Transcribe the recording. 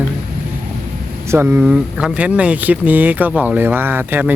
ส่วนคอนเทนต์ในคลิปนี้ก็บอกเลยว่าแทบไม่